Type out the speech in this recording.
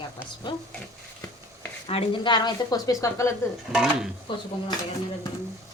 పసుపు ఆడించిన కారం అయితే పసుపు వేసుకోక్కర్లేదు. పసుపు కొమ్ములు ఉంటాయి కదా.